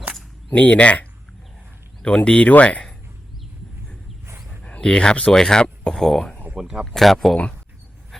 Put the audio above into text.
นี่แน่ โดนดีด้วย ดีครับสวยครับ โอ้โห ขอบคุณครับ ครับผม